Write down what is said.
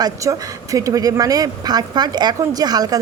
পাচ্ছ ফেটে ফেটে মানে ফাট ফাট। এখন যে হালকা।